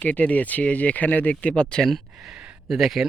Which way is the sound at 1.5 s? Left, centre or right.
Centre.